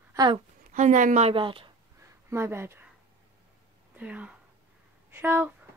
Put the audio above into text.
Oh, and then my bed. My bed. There are. Shelf.